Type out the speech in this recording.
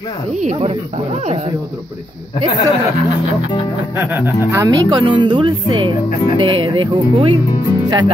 Sí, por favor. Bueno, ese es otro precio. Es otro. A mí con un dulce de Jujuy ya está.